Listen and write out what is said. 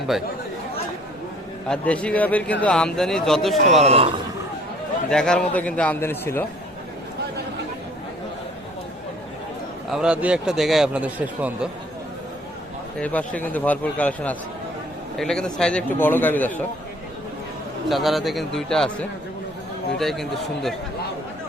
ভাই। আর দেশি গাভীর কিন্তু আমদানি যথেষ্ট ভালো লাগছে, দেখার মতো কিন্তু আমদানি ছিল। আমরা দুই একটা দেখাই আপনাদের শেষ পর্যন্ত। এই পাশে কিন্তু ভরপুর কালেকশন আছে। এগুলো কিন্তু সাইজ একটু বড় গাভী দর্শক। চাচারাতে কিন্তু দুইটা আছে, দুইটাই কিন্তু সুন্দর।